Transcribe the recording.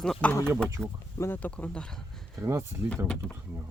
У нього є бачок. Мене током вдарило. 13 літрів тут у нього.